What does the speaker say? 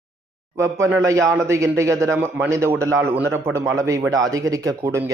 வெப்பநிலையானது இன்றைய தினம் மனித உடலால் உணரப்படும் அளவை விட அதிகரிக்கக்கூடும்.